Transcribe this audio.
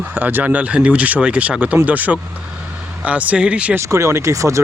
Journal নিউজে সবাইকে স্বাগতম। দর্শক, সেহরি শেষ করে অনেকেই ফজর।